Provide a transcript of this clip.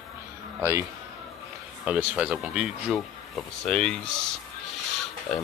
Aí, pra ver se faz algum vídeo pra vocês. Aí.